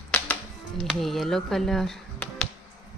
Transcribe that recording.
ये है yellow colour.